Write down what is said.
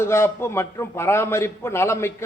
பாதுகாப்பு மற்றும் பராமரிப்பு நலமிக்க.